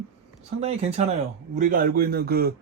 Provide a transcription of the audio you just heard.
상당히 괜찮아요. 우리가 알고 있는 그